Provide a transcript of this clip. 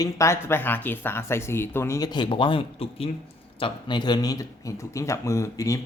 ทิ้งใต้จะไปหาเกรด3ใส่4ตัวนี้ก็เทคบอกว่าให้ถูกทิ้งจากใน turn นี้จะเห็นถูกทิ้งจากมืออยู่นี้